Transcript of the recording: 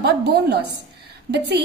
About bone loss. But see,